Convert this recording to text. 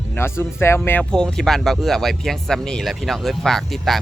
เนาะ ซุมแซวแมวโพงที่บ้านบ่าวเอื้อไว้เพียงส่ำนี้แหละพี่น้องเอ้ย ฝากติดตาม